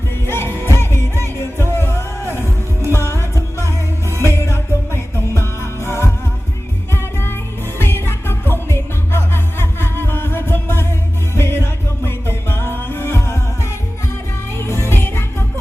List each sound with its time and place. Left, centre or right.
0.3 s music: left
14.6 s music: left